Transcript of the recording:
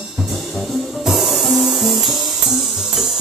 (no speech)